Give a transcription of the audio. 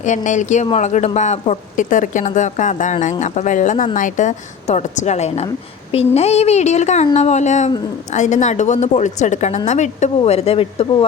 എണ്ണയിലേക്ക് മുളകിടുമ്പോൾ പൊട്ടിത്തെറിക്കണതൊക്കെ അതാണ്. അപ്പോൾ വെള്ളം നന്നായിട്ട് തുടച്ച് കളയണം. പിന്നെ ഈ വീഡിയോയിൽ കാണുന്ന പോലെ അതിന്റെ നടുവൊന്ന് പൊളിച്ചെടുക്കണം. എന്നാൽ വിട്ടു പോവരുത്. വിട്ടു.